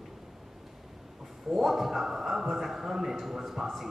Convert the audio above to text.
A fourth lover was a hermit who was passing.